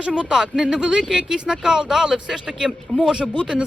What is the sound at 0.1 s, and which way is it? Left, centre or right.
Speech, right.